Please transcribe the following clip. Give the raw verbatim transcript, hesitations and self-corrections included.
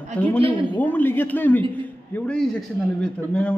तर म्हणे हो म्हणली, घेतलंय मी. एवढे इंजेक्शन आले बेतात. मी.